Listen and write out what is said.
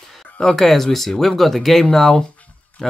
Okay, as we see, we've got the game now.